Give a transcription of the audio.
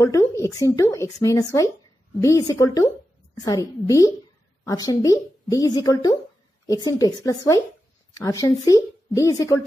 To x into x minus y, B is equal to, sorry, B, option B, D is equal to x into x plus y, option C, D is equal to.